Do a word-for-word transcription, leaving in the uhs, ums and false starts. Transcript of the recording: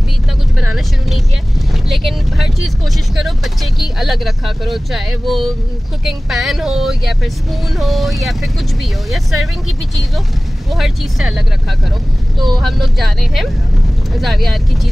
अभी इतना कुछ बनाना शुरू नहीं किया, लेकिन हर चीज़ कोशिश करो बच्चे की अलग रखा करो, चाहे वो कुकिंग पैन हो या फिर स्पून हो या फिर कुछ भी हो या सर्विंग की भी चीज़ हो, वो हर चीज़ से अलग रखा करो। तो हम लोग जा रहे हैं जावियार की चीज़।